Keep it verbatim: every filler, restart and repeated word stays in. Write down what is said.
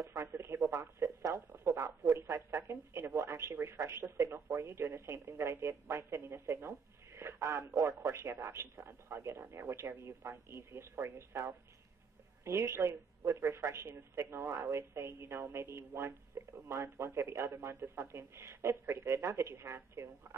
Front of the cable box itself for about forty-five seconds, and it will actually refresh the signal for you, doing the same thing that I did by sending a signal. Um, or, of course, you have the option to unplug it on there, whichever you find easiest for yourself. Usually with refreshing the signal, I always say, you know, maybe once a month, once every other month or something. That's pretty good. Not that you have to.